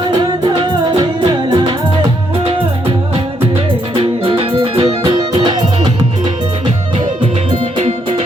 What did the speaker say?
રાજા.